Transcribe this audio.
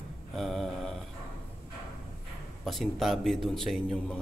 Pasintabi dun sa inyong mga